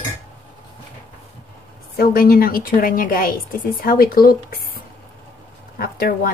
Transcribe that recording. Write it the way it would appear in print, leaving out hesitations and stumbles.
So, ganyan ang itsura niya, guys. This is how it looks after 1